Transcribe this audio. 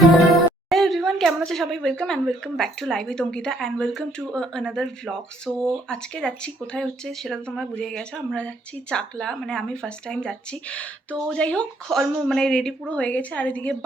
Everyone, কেমন আছে সবাই? Welcome and welcome back to Live with Ankita and welcome to another vlog. So আজকে যাচ্ছি কোথায় হচ্ছে সেটা তো তোমরা বুঝে গেছো। আমরা যাচ্ছি চাকলা, মানে আমি ফার্স্ট টাইম যাচ্ছি। তো যাই হোক, অলমোস্ট মানে রেডি পুরো হয়ে গেছে। আর এদিকে।